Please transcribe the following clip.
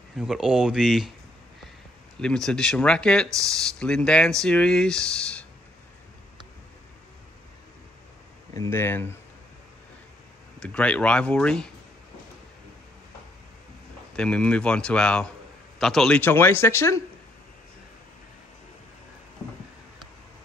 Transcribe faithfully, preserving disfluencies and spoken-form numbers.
And we've got all the limited edition rackets, the Lin Dan series, and then the Great Rivalry. Then we move on to our Dato Lee Chong Wei section.